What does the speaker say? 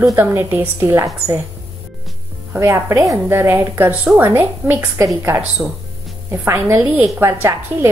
તમને ટેસ્ટી લાગશે. હવે આપણે અંદર એડ કરશું અને મિક્સ કરી કાઢશું. ફાઇનલી એકવાર ચાખી.